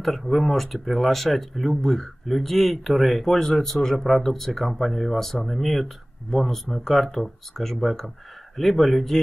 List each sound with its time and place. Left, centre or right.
0.0 s speech: centre